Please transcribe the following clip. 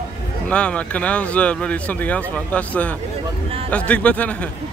Nah, man, canal's bloody something else, man. That's Digbeth, innit?